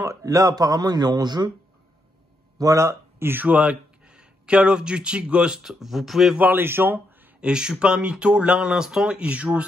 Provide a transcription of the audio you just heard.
Là, apparemment, il est en jeu. Voilà, il joue à Call of Duty Ghost. Vous pouvez voir les gens. Et je suis pas un mytho. Là, à l'instant, il joue.